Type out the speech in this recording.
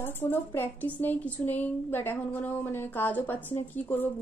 কোনো প্র্যাকটিস নেই, কিছু নেই, বাট এখন কোনো মানে কাজও পাচ্ছি না, কি করবো।